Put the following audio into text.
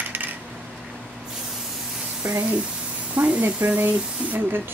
Spray quite liberally, don't go